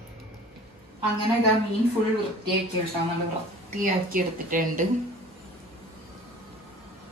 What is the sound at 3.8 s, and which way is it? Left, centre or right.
Speech, right.